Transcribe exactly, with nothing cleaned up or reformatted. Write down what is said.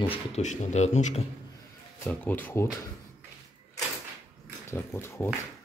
Однушка точно, да, однушка. Так, вот вход. Так, вот вход.